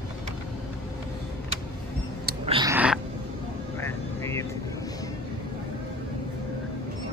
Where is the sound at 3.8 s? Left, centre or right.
Centre.